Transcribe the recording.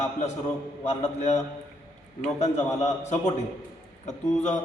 आपल्या सर्व वार्डातल्या लोकांचा मला सपोर्ट आहे का तुझा.